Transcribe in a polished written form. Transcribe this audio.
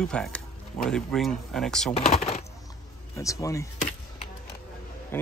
Pack where they bring an extra one. That's funny.